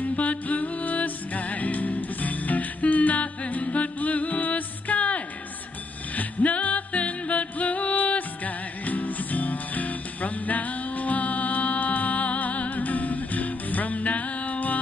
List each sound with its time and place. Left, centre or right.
0.0 s music: left